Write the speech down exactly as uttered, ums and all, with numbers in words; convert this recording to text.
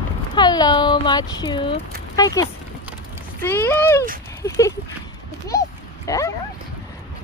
Hello, Machu. Hi, kiss. See? Yeah.